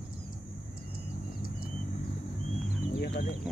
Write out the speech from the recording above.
Iya kali.